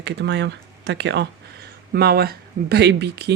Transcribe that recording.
Jakie tu mają takie o małe babyki.